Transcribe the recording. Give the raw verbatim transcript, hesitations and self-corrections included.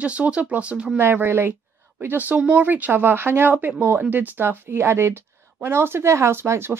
Just sort of blossomed from there, really. We just saw more of each other, hung out a bit more and did stuff, he added. When asked if their housemates were